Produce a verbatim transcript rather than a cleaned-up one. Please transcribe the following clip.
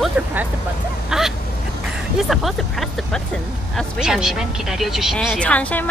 Supposed to press the button? Ah, you're supposed to press the button. I was waiting. 잠시만 기다려 주십시오. 네, 잠시만.